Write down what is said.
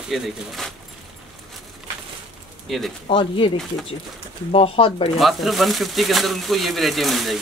ये देखिए मैम, ये देखिए, और ये देखिए जी, बहुत बढ़िया। मात्र 150 के अंदर उनको ये वैरायटी मिल जाएगी।